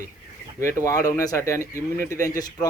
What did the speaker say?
Weight वाढवण्यासाठी आणि immunity त्यांची स्ट्रॉंग.